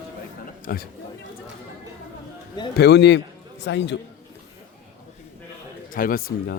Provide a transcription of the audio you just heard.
아, 배우님 사인 좀. 잘 봤습니다.